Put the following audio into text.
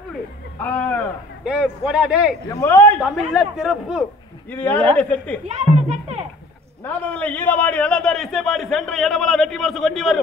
டேய் போடா டேய். தமிழ்ல திறப்பு. இது யாரோட செட்டு? யாரோட செட்டு? நாதல்ல ஈரவாடி நல்லதாரி இசைப்பாடி சென்ற இடமெல்லாம் வெற்றி மனசு கொண்டு வரும்.